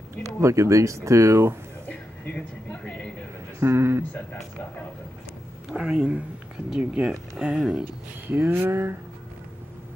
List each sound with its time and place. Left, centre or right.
0.4 s speech: right
1.9 s a sound: left
3.5 s speech: right
4.1 s speech: left
5.7 s speech: centre
8.3 s a sound: right